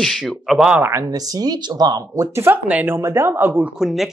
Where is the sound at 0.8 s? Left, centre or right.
Right.